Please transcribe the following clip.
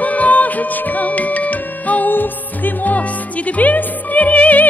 Ножичком, а узкий мостик без перил.